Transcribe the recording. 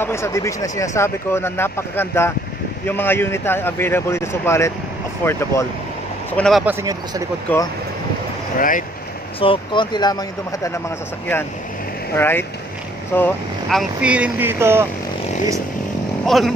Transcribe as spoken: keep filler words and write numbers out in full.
Po yung subdivision na sinasabi ko na napakaganda yung mga unit na available dito sa Subalit, affordable. So kung napapansin nyo dito sa likod ko, alright? So konti lamang yung dumadaan ng mga sasakyan. Alright? So ang feeling dito is almost